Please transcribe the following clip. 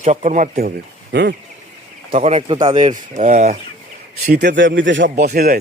চক্কর মারতে হবে। তখন একটু তাদের শীতে তো এমনিতে সব বসে যায়।